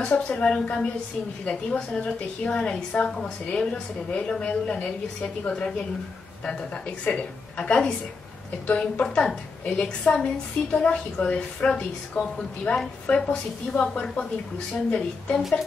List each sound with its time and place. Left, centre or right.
0.0 s a woman's voice: centre
5.5 s a woman's voice: centre
7.1 s a woman's voice: left
14.9 s a woman's voice: left